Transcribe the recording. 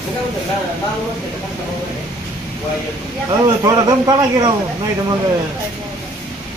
हो, थोडा दम काढा की राव, नाही तर मग.